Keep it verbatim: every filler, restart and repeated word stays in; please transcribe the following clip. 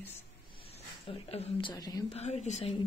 और अब हम जा रहे हैं बाहर की साइड।